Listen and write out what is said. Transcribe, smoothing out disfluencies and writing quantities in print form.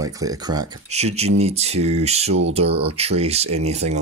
Likely to crack. Should you need to solder or trace anything